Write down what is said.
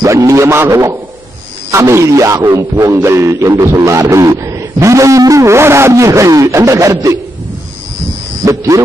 கண்ணியமாகவும் அமைதியாகவும் போங்கள் என்று சொன்னார்கள். விரைந்து ஓடாதீர்கள் என்ற கருத்து. இந்த திரு.